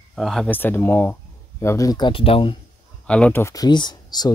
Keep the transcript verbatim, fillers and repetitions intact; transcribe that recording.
uh, harvested more. We have really cut down a lot of trees. So.